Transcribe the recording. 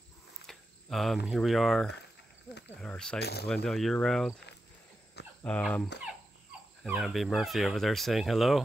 Here we are at our site in Glendale year-round. And that'd be Murphy over there saying hello.